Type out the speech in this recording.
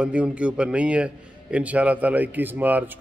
पाबंदी उनके ऊपर नहीं है। इंशाअल्लाह ताला 21 मार्च।